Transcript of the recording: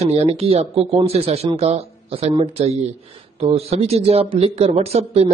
यानी कि आपको कौन से सेशन का असाइनमेंट चाहिए। तो सभी चीज़ें आप लिख कर व्हाट्सएप पे।